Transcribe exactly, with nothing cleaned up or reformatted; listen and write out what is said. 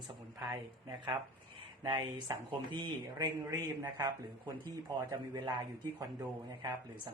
สมุนไพรนะครับ ในสังคมที่เร่งรีบนะครับ หรือคนที่พอจะมีเวลาอยู่ที่คอนโดนะครับ หรือสัง